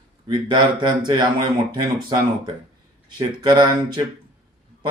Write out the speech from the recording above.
विद्यार्थ्यांचे यामुळे मोठे नुकसान होत आहे. शेतकऱ्यांचे.